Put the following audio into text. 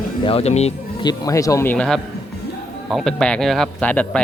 เดี๋ยวจะมีคลิปมาให้ชมอีกนะครับ ของแปลกๆนี่นะครับ สายดัดแปลง